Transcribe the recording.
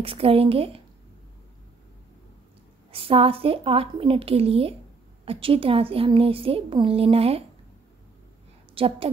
Mix करेंगे। 7 से 8 minute के लिए अच्छी तरह से हमने इसे भून लेना है, जब तक।